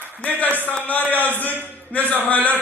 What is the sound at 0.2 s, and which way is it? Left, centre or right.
A man's voice, left.